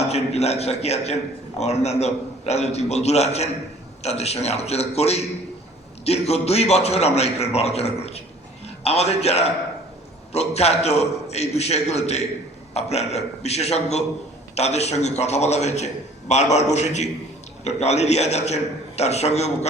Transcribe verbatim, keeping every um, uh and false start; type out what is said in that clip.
আছেন, জুনায়েদ সাকি আছেন, আমার অন্যান্য রাজনৈতিক বন্ধুরা আছেন, তাদের সঙ্গে আলোচনা করেই দীর্ঘ দুই বছর আমরা এটার উপর আলোচনা করেছি। আমাদের যারা প্রখ্যাত এই বিষয়গুলোতে আপনার বিশেষজ্ঞ, তাদের সঙ্গে কথা বলা হয়েছে, বারবার বসেছি। ডক্টর আলী রিয়াজ আছেন, তার সঙ্গেও।